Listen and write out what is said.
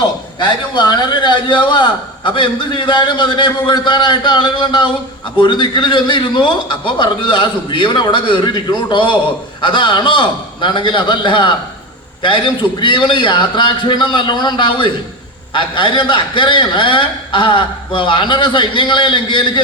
കാര്യം വാനര രാജാവാ. അപ്പൊ എന്ത് ചെയ്താലും അതിനെ പുകഴ്ത്താനായിട്ട് ആളുകളുണ്ടാവും. അപ്പൊ ഒരു ദിക്കിൽ ചെന്നിരുന്നു. അപ്പൊ പറഞ്ഞത് ആ സുഗ്രീവൻ അവിടെ കയറിയിരിക്കണു കേട്ടോ. അതാണോ എന്നാണെങ്കിൽ അതല്ല. കാര്യം സുഗ്രീവന് യാത്രാക്ഷീണം നല്ലോണം ഉണ്ടാവുകയെ. ആ കാര്യം എന്താ, അക്കരെയാണ് ആ വാനര സൈന്യങ്ങളെ ലങ്കയിലേക്ക്.